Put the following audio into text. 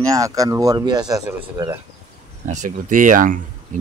Akan luar biasa saudara-saudara. Nah, seperti yang